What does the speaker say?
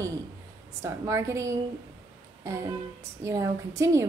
Start marketing and, you know, continue.